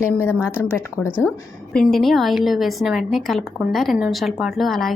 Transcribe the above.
Flame మీద మాత్రం పెట్టకూడదు. పిండిని ఆయిల్లో వేసిన వెంటనే కలపకుండా 2 నిమిషాల పాటు అలాగే.